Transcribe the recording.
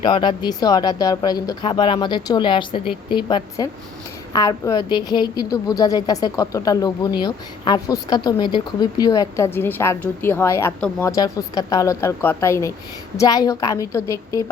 Order দিছে, order দেওয়ার পরে কিন্তু খাবার আমাদের চলে আসছে, দেখতেই পাচ্ছেন। আর দেখেই কিন্তু বোঝা যাইতাছে কতটা লোভনীয়। আর ফুচকা তো মেয়েদের খুবই প্রিয় একটা জিনিস, আর যদি হয় এত মজার ফুচকা তাহলে তার কথাই নেই। যাই হোক, আমি তো দেখতেই।